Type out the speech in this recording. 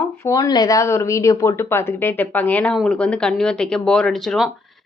ஃபோனில் ஏதாவது ஒரு வீடியோ போட்டு பார்த்துக்கிட்டே தைப்பாங்க. ஏன்னா அவங்களுக்கு வந்து கண்டினியூவாக தைக்க போர் அடிச்சிடும்.